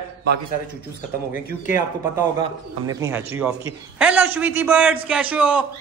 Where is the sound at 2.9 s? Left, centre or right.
Centre.